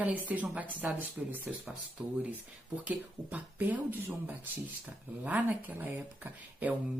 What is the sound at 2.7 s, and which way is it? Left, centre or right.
Speech, centre.